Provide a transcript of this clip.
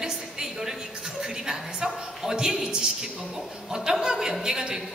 했을 때 이거를 이 큰 그림 안에서 어디에 위치시킬 거고 어떤 거하고 연계가 될